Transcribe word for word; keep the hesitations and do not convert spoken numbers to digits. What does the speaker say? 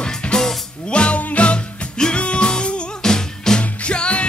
Wound up you.